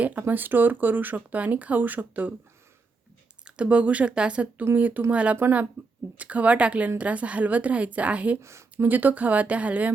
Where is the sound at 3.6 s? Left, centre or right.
Right.